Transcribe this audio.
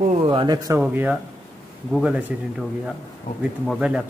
Alexa हो गया, Google assistant हो गया, with mobile app.